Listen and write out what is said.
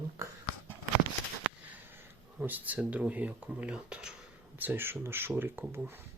Так. Ось це другий акумулятор. Цей, що на шурику був.